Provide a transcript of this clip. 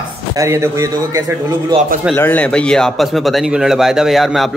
यार ये देखो, ये देखो कैसे ढोलू बुलू आपस में लड़ रहे हैं भाई, ये आपस में पता नहीं क्यों लड़ रहे। By the way यार मैं आप